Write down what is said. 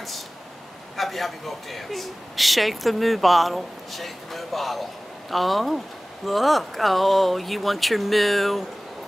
Happy, happy milk dance. Shake the moo bottle. Shake the moo bottle. Oh, look. Oh, you want your moo.